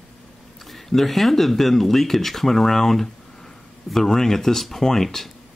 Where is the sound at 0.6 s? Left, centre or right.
Centre.